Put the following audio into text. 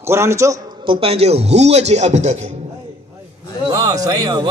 قرآن چيو پوء پنهنجي هو جي عبد کي.